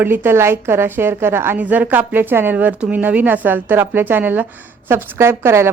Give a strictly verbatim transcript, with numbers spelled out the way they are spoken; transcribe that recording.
आवडली तर लाईक करा, शेअर करा आणि जर का आपल्या चॅनलवर तुम्ही नवीन असाल तर आपल्या चॅनलला सबस्क्राईब करायला.